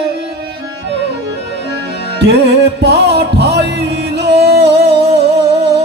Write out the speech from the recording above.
কে পাঠাইল?